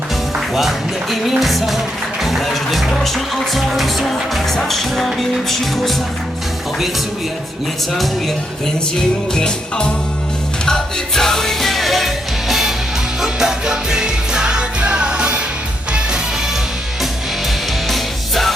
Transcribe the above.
Ładne imię są, lecz gdy proszę o całusa, zawsze robi mi psikusa. Obiecuję, nie całuję, więc jej mówię o. A ty cały nie, to taka piękna gra.